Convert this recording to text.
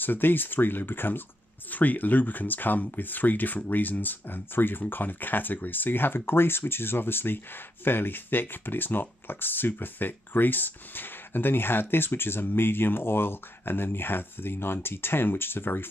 So these three lubricants come with three different reasons and three different kind of categories. So you have a grease, which is obviously fairly thick, but it's not like super thick grease. And then you have this, which is a medium oil, and then you have the 90-10, which is a very